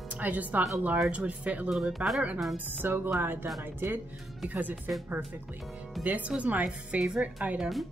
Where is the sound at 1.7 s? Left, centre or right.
Centre.